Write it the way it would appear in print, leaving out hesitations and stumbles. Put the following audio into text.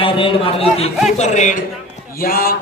Red मारली होती, super red या.